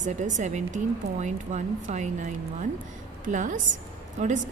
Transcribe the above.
That is 17.1591 plus what is